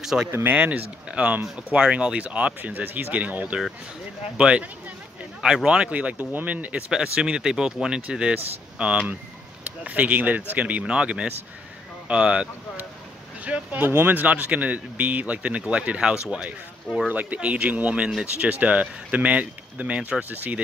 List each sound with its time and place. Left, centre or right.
0.0 s speech: centre
0.5 s speech: right
2.7 s speech: right
4.4 s speech: right
6.9 s speech: centre